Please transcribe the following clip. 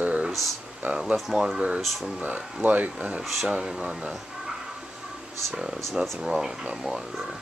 Left monitor is from the light I have shining on the, so there's nothing wrong with my monitor.